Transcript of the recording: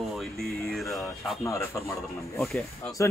ಇಲ್ಲಿ ಈ ಶಾಪ್ನ ರೆಫರ್ ಮಾಡಿದ್ರು ನಮಗೆ. ಓಕೆ. ಸೊ.